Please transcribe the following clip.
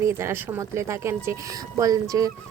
তারা সমতলে থাকেন যে বলেন যে।